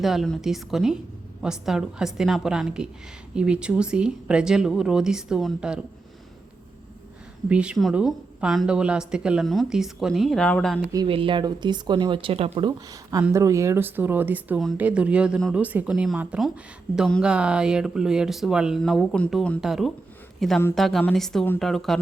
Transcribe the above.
ఆయుధాలను తీసుకొని వస్తాడు హస్తినాపురానికి. ఇవి చూసి ప్రజలు రోదిస్తూ ఉంటారు. భీష్ముడు పాండవుల అస్థికలను తీసుకొని రావడానికి వెళ్ళాడు. తీసుకొని వచ్చేటప్పుడు అందరూ ఏడుస్తూ రోదిస్తూ ఉంటే దుర్యోధనుడు, శకుని మాత్రం దొంగ ఏడుపులు ఏడుస్తూ వాళ్ళు నవ్వుకుంటూ ఉంటారు. ఇదంతా గమనిస్తూ ఉంటాడు.